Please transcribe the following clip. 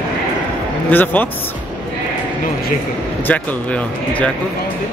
There's a fox? No, jackal. Jackal, yeah. Jackal.